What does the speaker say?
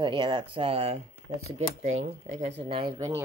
But yeah, that's a good thing. Like I said, now he's been here.